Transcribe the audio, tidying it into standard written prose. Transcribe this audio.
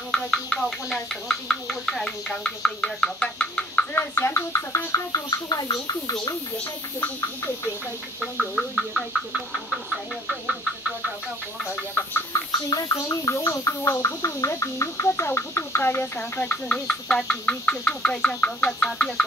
和九宝湖南生死有无善因，当即飞也说白。自然先祖辞海，海中十万用尽又为一海，气不复备，北海一中又有一海，气不复备，三月文人是说赵敢封号也罢。是也生你又问鬼王，五毒也地狱何在？五毒大约三海之内，四大地狱，七手百千，各个差别。说。